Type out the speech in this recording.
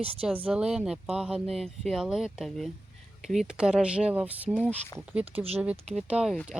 Листя зелене, пагони фіолетові, квітка рожева в смужку, квітки вже відквітають.